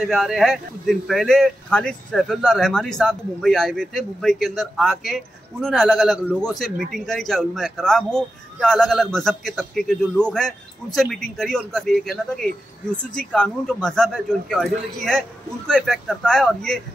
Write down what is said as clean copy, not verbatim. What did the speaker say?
हुए आ रहे हैं। कुछ दिन पहले खालिद सैफुल्लाह रहमानी साहब मुंबई आए हुए थे। मुंबई के अंदर आके उन्होंने अलग अलग लोगों से मीटिंग करी, चाहे उलमा इकराम हो या अलग अलग मजहब के तबके के जो लोग हैं उनसे मीटिंग करी और उनका ये कहना था कि यूसीसी कानून जो मजहब है, जो उनकी आइडियोलॉजी है, उनको इफेक्ट करता है और ये।